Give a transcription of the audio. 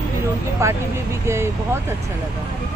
फिर उनकी पार्टी में भी गए, बहुत अच्छा लगा।